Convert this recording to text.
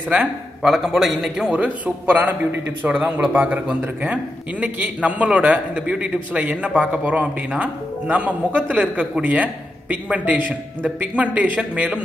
பேசுகிறேன். வழக்கம் போல் இன்றைக்கும் ஒரு சூப்பரான பியூட்டி டிப்ஸோட தான் உங்களை பார்க்குறதுக்கு வந்திருக்கேன். இன்றைக்கி நம்மளோட இந்த பியூட்டி டிப்ஸில் என்ன பார்க்க போகிறோம் அப்படின்னா, நம்ம முகத்தில் இருக்கக்கூடிய பிக்மெண்டேஷன், இந்த பிக்மெண்டேஷன் மேலும்